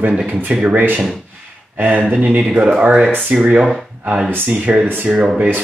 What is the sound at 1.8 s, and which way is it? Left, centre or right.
Speech, right.